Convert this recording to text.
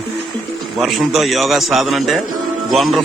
వర్షంతో యోగా సాధన అంటే వండర్ఫుల్.